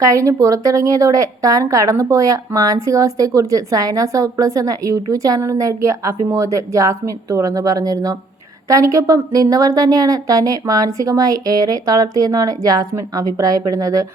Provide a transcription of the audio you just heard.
കഴിഞ്ഞ് പുറത്തിറങ്ങിയതോടെ താൻ കടന്നുപോയ മാനസികാവസ്ഥയെക്കുറിച്ച് സൈന സൗത്ത് പ്ലസ് എന്ന യൂട്യൂബ് ചാനൽ നൽകിയ അഭിമുഖത്തിൽ ജാസ്മിൻ തുറന്നു പറഞ്ഞിരുന്നു. തനിക്കൊപ്പം നിന്നവർ തന്നെയാണ് തന്നെ മാനസികമായി ഏറെ തളർത്തിയെന്നാണ് ജാസ്മിൻ അഭിപ്രായപ്പെടുന്നത്.